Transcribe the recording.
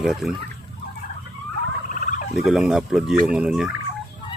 Natin. Hindi ko lang na-upload yung ano niya.